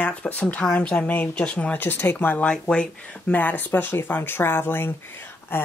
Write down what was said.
But sometimes I may just want to just take my lightweight mat, especially if I'm traveling.